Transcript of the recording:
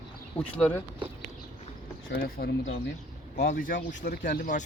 Uçları, şöyle farımı da alayım. Bağlayacağım uçları kendim.